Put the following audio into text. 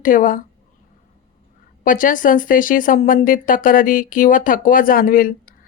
ठेवा. पचनसंस्थेशी संबंधित तक्रारी किंवा थकवा जाणवेल.